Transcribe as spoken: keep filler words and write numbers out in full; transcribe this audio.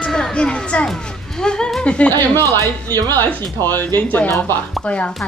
这个老店还在。哎，有没有来？有没有来洗头的？给你剪头发？会啊。